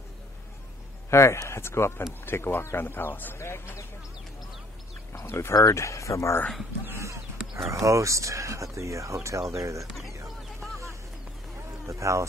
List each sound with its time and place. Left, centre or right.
1.1 s speech: left
3.3 s speech: left
5.2 s speech: left
5.5 s speech: left
7.0 s horse: right
7.7 s speech: right
11.8 s speech: right